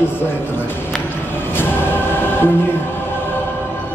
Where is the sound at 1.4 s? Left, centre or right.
Left.